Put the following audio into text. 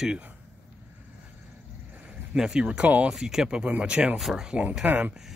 Now, if you recall, if you kept up with my channel for a long time,